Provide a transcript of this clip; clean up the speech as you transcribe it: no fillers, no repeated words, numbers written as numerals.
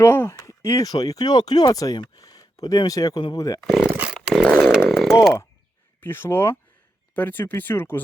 І що? І кльоцаємо. Подивимося, як воно буде. О! Пішло. Тепер цю піцюрку.